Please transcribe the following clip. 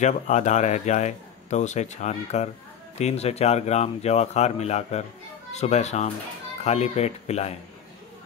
जब आधा रह जाए तो उसे छानकर 3 से 4 ग्राम जवाखार मिलाकर सुबह शाम खाली पेट पिलाएं।